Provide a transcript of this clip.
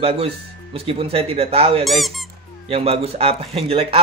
Bagus. Meskipun saya tidak tahu ya guys, yang bagus apa, yang jelek apa.